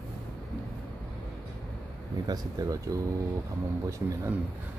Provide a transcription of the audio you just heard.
이 가스대가 쭉 한번 보시면은.